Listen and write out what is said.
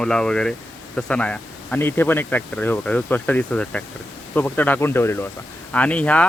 वगैरे तसं नाही. आणि इथे पण एक ट्रॅक्टर आहे, हो बघा, ह्यो स्पष्ट दिसतो ट्रॅक्टर, तो फक्त ढाकून ठेवलेलो असा. आणि ह्या.